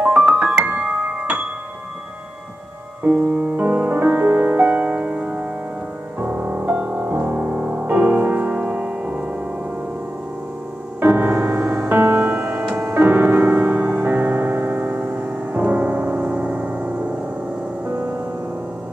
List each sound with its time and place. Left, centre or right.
0.0 s music: right
3.0 s music: right
11.0 s music: right
11.9 s music: right